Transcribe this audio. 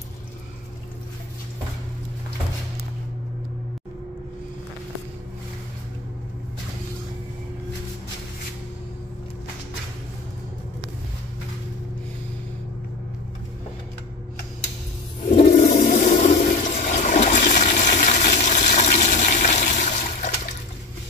(no speech)